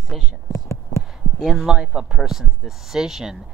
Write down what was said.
Decisions. In life, a person's decision